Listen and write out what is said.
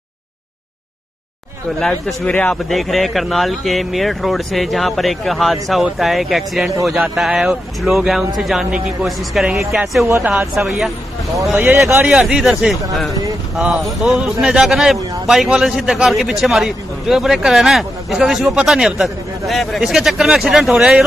तो लाइव तस्वीरें आप देख रहे हैं करनाल के मेरठ रोड से, जहां पर एक हादसा होता है, एक एक्सीडेंट हो जाता है। कुछ लोग हैं, उनसे जानने की कोशिश करेंगे कैसे हुआ था हादसा भैया। भैया ये गाड़ी आ रही थी इधर से, हाँ, तो उसने जाकर ना बाइक वाले सीधे कार के पीछे मारी। जो ये ब्रेकर है ना, इसका किसी को पता नहीं अब तक, इसके चक्कर में एक्सीडेंट हो रहा है।